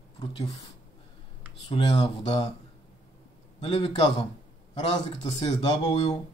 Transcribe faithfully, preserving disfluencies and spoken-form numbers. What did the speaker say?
Против солена вода. Нали ви казвам, разликата с S W.